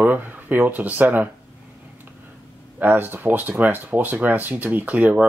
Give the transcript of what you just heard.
Peripheral to the center as the Forstagrams. The Forstagrams seem to be clearer